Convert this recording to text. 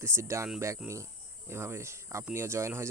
Done back me. এভাবে আপনিও join হয়ে।